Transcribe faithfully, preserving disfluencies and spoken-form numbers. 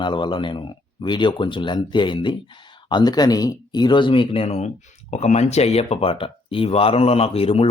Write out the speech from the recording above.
వల్ల నేను వీడియో కొంచెం లెంత్ అయింది. అందుకని ఈరోజు మీకు నేను ఒక మంచి అయ్యప్ప పాట, ఈ వారంలో నాకు ఇరుముళ్ళు.